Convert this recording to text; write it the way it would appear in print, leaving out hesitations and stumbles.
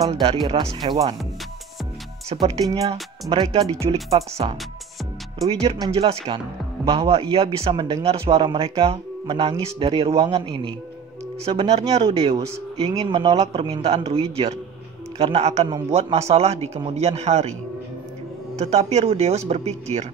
Dari ras hewan. Sepertinya mereka diculik paksa. Ruijerd menjelaskan bahwa ia bisa mendengar suara mereka menangis dari ruangan ini. Sebenarnya Rudeus ingin menolak permintaan Ruijerd karena akan membuat masalah di kemudian hari. Tetapi Rudeus berpikir